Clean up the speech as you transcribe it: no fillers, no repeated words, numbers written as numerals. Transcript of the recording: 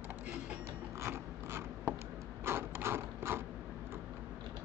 (no speech)